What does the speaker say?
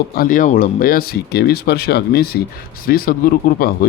आलिया वळंबयासी केवी स्पर्श अग्निसी श्री सद्गुरु कृपा होई.